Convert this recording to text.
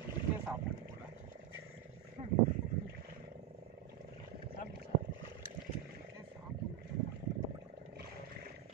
இதுக்கே சாப்பிடணும் போல. சாப்பிடுச்சா? இதுக்கே சாப்பிடணும்.